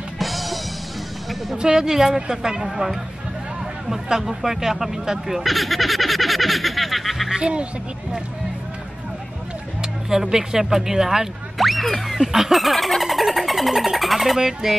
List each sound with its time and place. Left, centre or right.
0.2 s music: centre
1.6 s speech: centre
3.9 s speech: centre
5.4 s speech: centre
7.2 s speech: right
9.8 s speech: centre
11.5 s music: centre
12.2 s a sound: centre